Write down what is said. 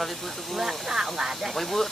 Ibu tuh, Bu? Nggak tahu, nggak ada. Oh, Ibu.